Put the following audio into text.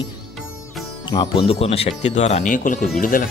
ఆ పొందుకున్న శక్తి ద్వారా అనేకులకు విడుదల.